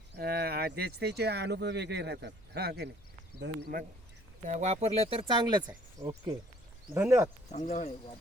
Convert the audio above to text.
ज्याचे त्याचे अनुभव वेगळे राहतात, हा की नाही? मग त्या वापरलं तर चांगलंच आहे. ओके, धन्यवाद. चांगलं आहे.